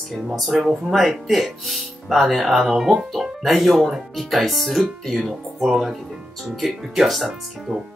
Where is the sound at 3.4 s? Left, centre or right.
Centre.